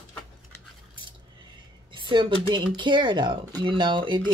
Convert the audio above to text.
Simba didn't care though, you know, it